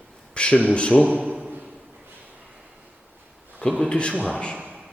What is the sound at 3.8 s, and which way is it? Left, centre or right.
Speech, left.